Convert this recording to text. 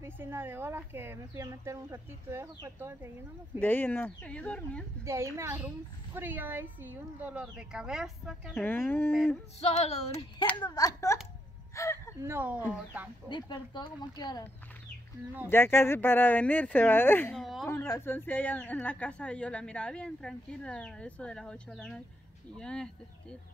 Piscina de olas que me fui a meter un ratito, eso fue todo, de ahí no me fui. De ahí no. Yo durmiendo. De ahí me agarró un frío y un dolor de cabeza que le digo, pero solo durmiendo, no, tampoco. ¿Despertó como qué hora? No. Ya casi para venir se va. No. Con razón, si ella en la casa yo la miraba bien tranquila, eso de las 8 de la noche. Y yo en este estilo.